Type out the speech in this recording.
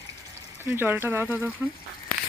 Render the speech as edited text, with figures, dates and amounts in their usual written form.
তুমি জলটা দাও ততক্ষণ।